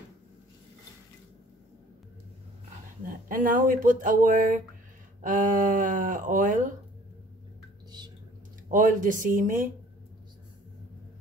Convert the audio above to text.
And now we put our oil de sime.